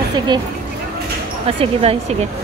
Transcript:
Sige. O sige, bye. Sige.